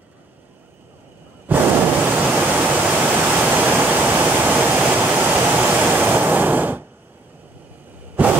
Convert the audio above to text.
(no speech)